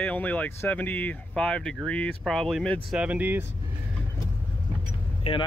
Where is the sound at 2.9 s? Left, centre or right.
Centre.